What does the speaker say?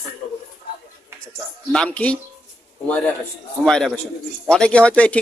আচ্ছা, নাম কি? হুমায়রা ফ্যাশন। হুমায়রা ফ্যাশন। অনেকে হয়তো এই।